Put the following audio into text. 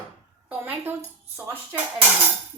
Tomato सॉसच्या ऐवजी.